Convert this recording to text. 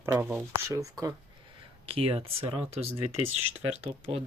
Права обшивка. Kia Cerato з 2004 по